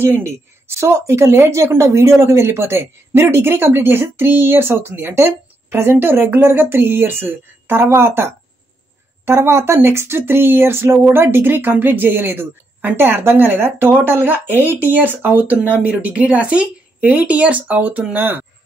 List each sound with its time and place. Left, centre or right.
0.0 s a woman's voice: right